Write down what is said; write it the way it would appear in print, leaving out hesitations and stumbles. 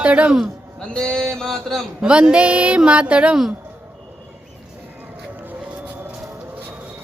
Mataram. Vande Mataram. Vande Mataram.